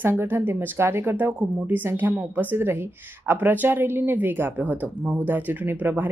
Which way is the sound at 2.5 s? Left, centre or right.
Right.